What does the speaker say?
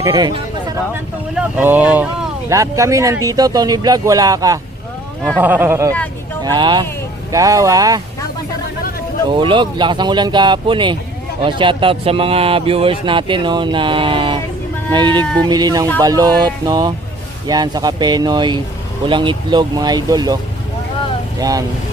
Napasarap ng tulog. Kasi Oo. ano, Lahat kami nandito, Tony Vlog, wala ka. Oo nga, Vlog, ikaw Ha? kasi. Ikaw ah. Napasarap ng tulog. Tulog, lakas ng ulan kahapon eh. O shout out sa mga viewers natin no na mahilig bumili ng balot no. Yan sa Kapenoy, pulang itlog mga idol oh. Yan.